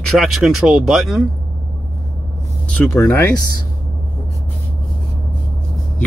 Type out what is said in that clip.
Traction control button, super nice. You